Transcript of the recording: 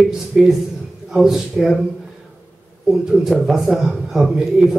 Lebenswesen aussterben und unser Wasser haben wir Eva.